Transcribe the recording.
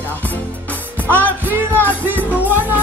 All clean heart people, one.